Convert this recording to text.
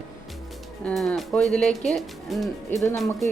അപ്പോൾ ഇതിലേക്ക് ഇത് നമുക്ക്.